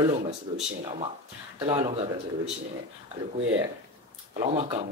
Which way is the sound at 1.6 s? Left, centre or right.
Centre.